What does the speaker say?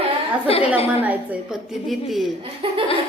असं तिला म्हणायचंय, पण ती देते.